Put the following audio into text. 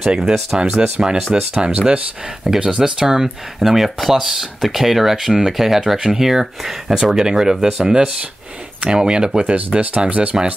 Take this times this minus this times this. That gives us this term. And then we have plus the k direction, the k hat direction here. And so we're getting rid of this and this. And what we end up with is this times this minus